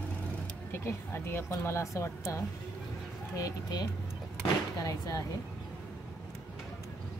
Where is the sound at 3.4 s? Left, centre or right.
Left.